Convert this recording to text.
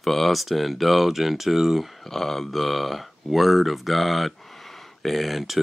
for us to indulge into the Word of God and